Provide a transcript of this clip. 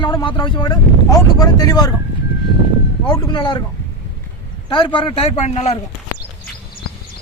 கூட மாத்திர அவசியம் கிடையாது. அவுட்லுக் பாருங்க, தெளிவாக இருக்கும். அவுட்லுக் நல்லா இருக்கும். டயர் பாருங்க, டயர் பாயிண்ட் நல்லா இருக்கும்.